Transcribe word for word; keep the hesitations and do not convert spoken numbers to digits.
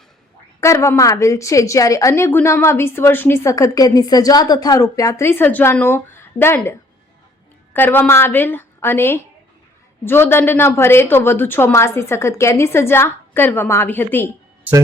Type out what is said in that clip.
કરવામાં આવેલ છે. જ્યારે અન્ય ગુનામાં વીસ વર્ષની સખત કેદની સજા તથા રૂપિયા ત્રીસ હજારનો દંડ કરવામાં આવેલ અને જો દંડ ન ભરે તો વધુ છ માસની સખત કેદની સજા કરવામાં આવી હતી.